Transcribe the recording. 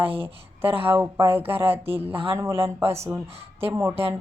आहे. तर हा उपाय घरातील लहान मुलांपासून ते मोठ्यां.